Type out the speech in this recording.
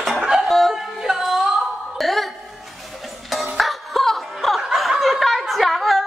有。你太强了。